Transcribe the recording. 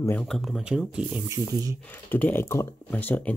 Welcome to my channel TMGDG. Today I got myself.